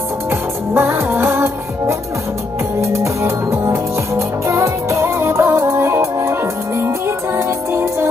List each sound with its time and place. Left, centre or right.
0.3 s music: right
7.3 s music: right